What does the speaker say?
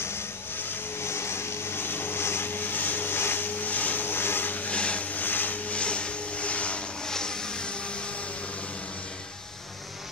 (no speech)